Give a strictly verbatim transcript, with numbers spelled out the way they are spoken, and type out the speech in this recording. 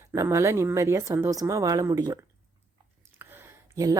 நம்மளால் நிம்மதியாக சந்தோஷமாக வாழ முடியும். எல்லா.